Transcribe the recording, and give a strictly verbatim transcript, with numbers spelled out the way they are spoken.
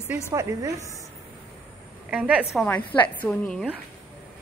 Is this, what is this? And that's for my flats only. Yeah?